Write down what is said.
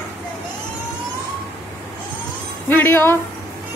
Video.